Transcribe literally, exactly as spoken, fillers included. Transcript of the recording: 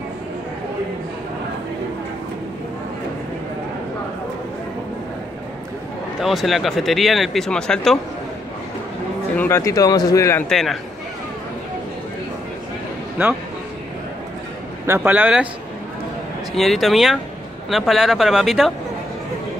Estamos en la cafetería, en el piso más alto. En un ratito vamos a subir la antena, ¿no? Unas palabras, señorita mía. Unas palabras para papito.